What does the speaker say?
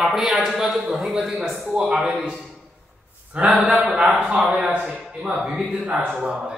આપણી આજુબાજુ ઘણી બધી વસ્તુઓ આવેલી છે, ઘણા બધા પદાર્થો આવેલા છે, એમાં વિવિધતા જોવા મળે.